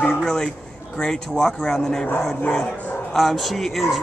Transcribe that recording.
Be really great to walk around the neighborhood with. She is